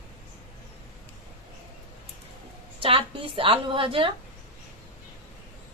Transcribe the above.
4 piece আলু ভাজা।